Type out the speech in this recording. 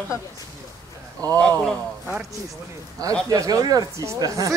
О, Артист. Я же говорю, артиста.